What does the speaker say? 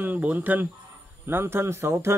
4 thân, 5 thân, 6 thân.